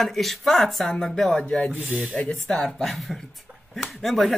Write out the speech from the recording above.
És Fácánnak beadja egy izét, egy Star Power-t. Nem baj,